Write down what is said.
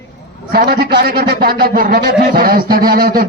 सामाजिक कार्यकर्ते पांडापूर रमेश. चढाईसाठी आला होतो.